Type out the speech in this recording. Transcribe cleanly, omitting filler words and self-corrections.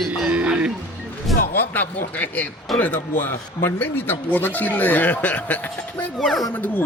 บอกว่าตับบัวเห็ดก็เลยตับบัว มันไม่มีตับบัวสักชิ้นเลยอะ ไม่รู้ว่าทำไมมันถูก